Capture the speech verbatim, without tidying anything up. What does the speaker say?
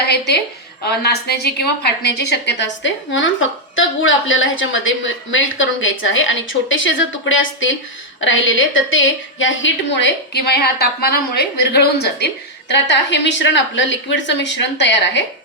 आहे ते नासण्याची किंवा फाटण्याची शक्यता असते, म्हणून फक्त गूळ आपल्याला ह्याच्यामध्ये मेल्ट करून घ्यायचं आहे. आणि छोटेसे जर तुकडे असतील राहिलेले तर ते ह्या हीटमुळे किंवा ह्या तापमानामुळे विरघळून जातील. तर आता हे मिश्रण आपलं लिक्विडचं मिश्रण तयार आहे.